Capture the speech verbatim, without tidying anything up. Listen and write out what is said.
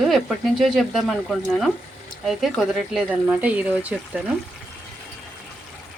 ఎప్పటి నుంచో చెప్దాం అనుకుంటున్నాను, అయితే కుదరట్లేదు అనమాట. ఈరోజు చెప్తాను.